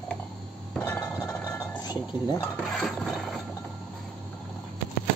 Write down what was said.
Şu şekilde.